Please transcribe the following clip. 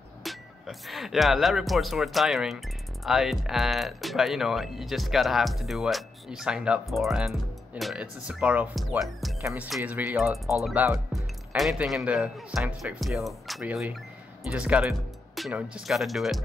Yeah, lab reports were tiring. But you know, you just gotta have to do what you signed up for, and you know, it's a part of what chemistry is really all about. Anything in the scientific field, really, you just gotta do it.